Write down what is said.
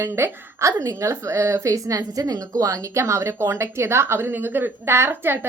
ഉണ്ട്. അത് നിങ്ങളെ ഫേസിനനുസരിച്ച് നിങ്ങൾക്ക് വാങ്ങിക്കാം. അവരെ കോൺടാക്ട് ചെയ്താൽ അവർ നിങ്ങൾക്ക് ഡയറക്റ്റ് ആയിട്ട്.